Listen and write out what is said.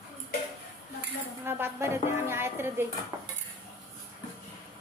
বাদ বাইরে দে, আমি আয়াতের দেই।